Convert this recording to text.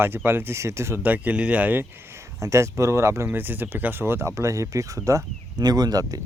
भाजीपाल्याची शेतीसुद्धा केलेली आहे आणि त्याचबरोबर आपल्या मिरचीच्या पिकासोबत आपलं हे पीकसुद्धा निघून जाते.